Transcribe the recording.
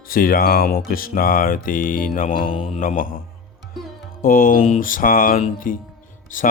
শ্রীরামকৃষ্ণায় তে নমো নমঃ। ওং শান্তি।